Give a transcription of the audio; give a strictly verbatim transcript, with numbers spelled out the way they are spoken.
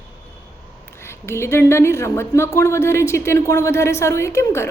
ગીલી દંડાની રમતમાં કોણ વધારે જીતે ને કોણ વધારે સારું એ કેમ કરો?